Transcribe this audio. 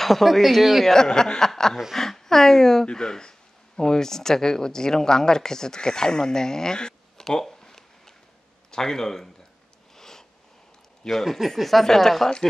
We do, yeah. 아유. He does. 오, 진짜 이런 거 안 가르쳐줘도 꽤 닮았네. 어? 장인어른인데. 산타. Santa Claus?